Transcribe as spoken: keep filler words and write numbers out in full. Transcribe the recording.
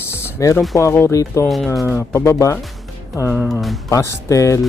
Meron po ako ritong uh, pababa, uh, pastel.